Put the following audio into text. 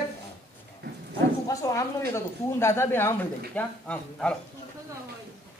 તું પાછો આમ ન જતો, તું ને રાધા બે આમ વહી જાય. ક્યાં? આમ. હાલો.